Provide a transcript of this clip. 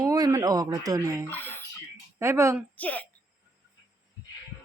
ย มันออกแล้วตัวนี้ ไปเบิ่ง